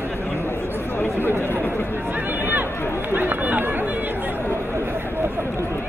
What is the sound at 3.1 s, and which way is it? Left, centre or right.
Run, right.